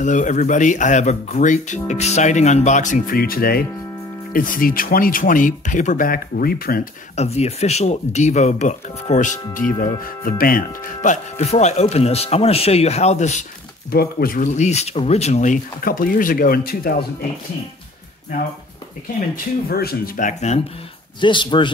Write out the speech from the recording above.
Hello, everybody. I have a great, exciting unboxing for you today. It's the 2020 paperback reprint of the official Devo book. Of course, Devo, the band. But before I open this, I want to show you how this book was released originally a couple years ago in 2018. Now, it came in two versions back then. This version